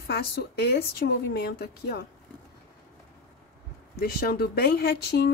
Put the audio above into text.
Faço este movimento aqui, ó, deixando bem retinho.